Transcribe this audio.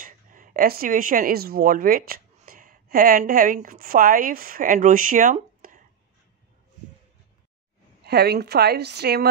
Aestivation is valvate and having 5 androecium, having 5 stamen.